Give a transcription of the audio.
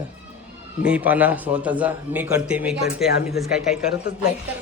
मी पाना स्वतःचा, मी करते, मी करते. आम्ही तसं काही काही करतच नाही.